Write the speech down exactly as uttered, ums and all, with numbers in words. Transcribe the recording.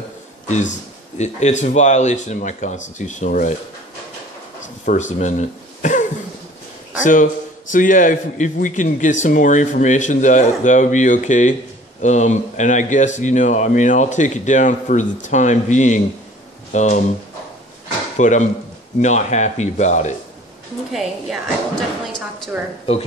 Is it, it's a violation of my constitutional right, First Amendment. So, so yeah, if if we can get some more information, that that would be okay. Um, and I guess, you know, I mean, I'll take it down for the time being, um, but I'm not happy about it. Okay, yeah, I will definitely talk to her. Okay.